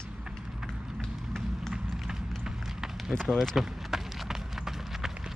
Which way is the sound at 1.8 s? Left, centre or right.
Centre.